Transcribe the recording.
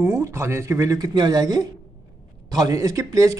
2000। इसकी वैल्यू कितनी आ जाएगी? 1000। इसकी प्लेस।